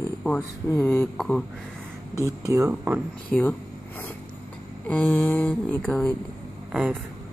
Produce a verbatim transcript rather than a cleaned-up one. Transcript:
It was really cool detail on here, and you go with F.